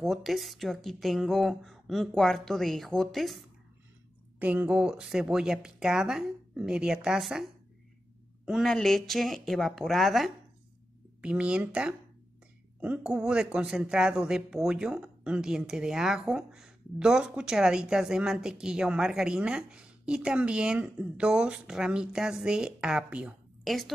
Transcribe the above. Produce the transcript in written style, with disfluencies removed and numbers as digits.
Ejotes, yo aquí tengo un cuarto de ejotes, tengo cebolla picada, media taza, una leche evaporada, pimienta, un cubo de concentrado de pollo, un diente de ajo, 2 cucharaditas de mantequilla o margarina y también 2 ramitas de apio. Esto.